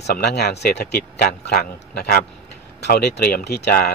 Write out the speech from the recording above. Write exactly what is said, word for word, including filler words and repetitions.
สำนักงานเศรษฐกิจการคลังนะครับ เขาได้เตรียมที่จะ